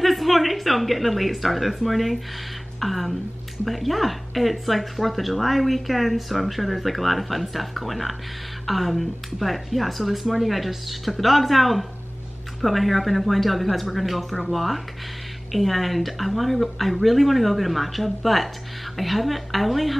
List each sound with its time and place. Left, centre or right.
0.0 s speech: centre